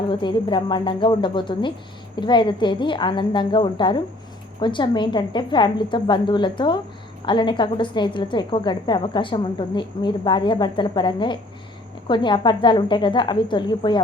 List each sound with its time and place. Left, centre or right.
0.1 s a woman's voice: centre